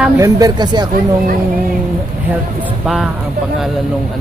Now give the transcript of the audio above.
Member kasi ako nung health spa, ang pangalan nung